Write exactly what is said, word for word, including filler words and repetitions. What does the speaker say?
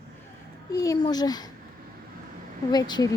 І, може, ввечері.